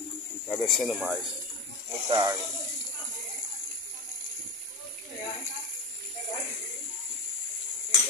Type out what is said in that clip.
E tá descendo mais. Muita água.